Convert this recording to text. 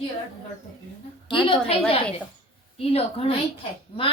Kilo થઈ જાય, kilo ઘણો નહીં થાય.